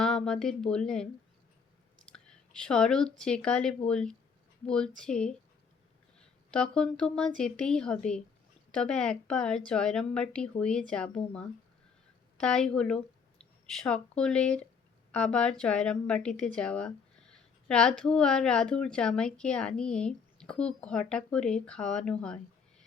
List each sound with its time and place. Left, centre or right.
0.0 s speech: centre
2.0 s speech: centre
6.5 s speech: centre
12.4 s speech: centre